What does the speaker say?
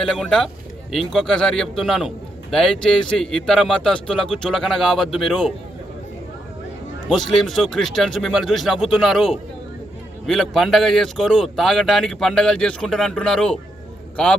లేకుండా ఇంకొకసారి చెప్తున్నాను, దయచేసి ఇతర మతస్థులకు చులకన కావద్దు. మీరు ముస్లిమ్స్, క్రిస్టియన్స్ మిమ్మల్ని చూసి నవ్వుతున్నారు. వీళ్ళకి పండగ చేసుకోరు, తాగటానికి పండగలు చేసుకుంటారు అంటున్నారు.